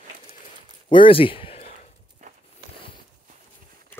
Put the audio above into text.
Where is he?